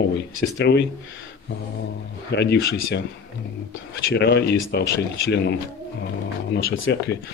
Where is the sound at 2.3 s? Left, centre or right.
Left.